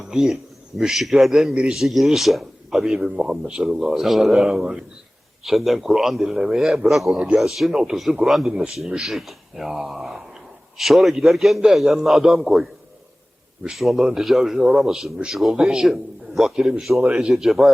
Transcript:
Değil. Müşriklerden birisi gelirse Habibim Muhammed sallallahu aleyhi ve sellem senden Kur'an dinlemeye bırak onu, gelsin otursun Kur'an dinlesin müşrik. Ya. Sonra giderken de yanına adam koy. Müslümanların tecavüzüne uğramasın. Müşrik olduğu için vaktiyle Müslümanlara eziyet cefa.